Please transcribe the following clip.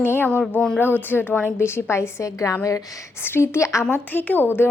নেই, আমার বোনরা হচ্ছে এটা অনেক বেশি পাইছে। গ্রামের স্মৃতি আমার থেকে ওদের।